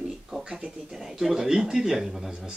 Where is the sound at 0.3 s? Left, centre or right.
Centre.